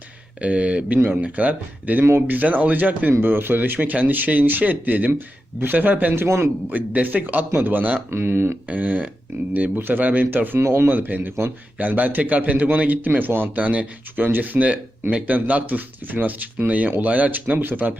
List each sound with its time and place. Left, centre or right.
0.4 s speech: right
3.1 s speech: right
6.2 s speech: right
6.7 s speech: right
8.1 s speech: right
8.6 s speech: right
10.6 s speech: right
10.8 s speech: right
14.2 s speech: right